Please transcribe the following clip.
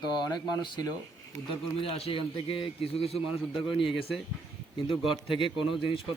তো অনেক মানুষ ছিল, উদ্ধারকর্মীরা আসে এখান থেকে কিছু কিছু মানুষ উদ্ধার করে নিয়ে গেছে, কিন্তু ঘর থেকে কোনো জিনিসপত্র।